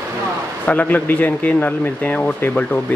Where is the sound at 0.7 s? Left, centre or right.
Centre.